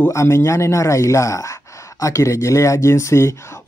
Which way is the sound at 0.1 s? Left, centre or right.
Left.